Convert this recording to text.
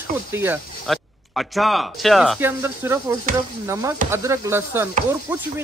होती है। अच्छा। इसके अंदर सिर्फ और सिर्फ नमक, अदरक, लहसुन और कुछ भी।